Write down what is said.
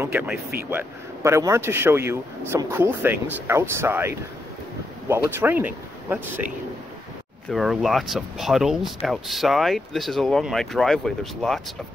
Don't get my feet wet. But I wanted to show you some cool things outside while it's raining. Let's see. There are lots of puddles outside. This is along my driveway. There's lots of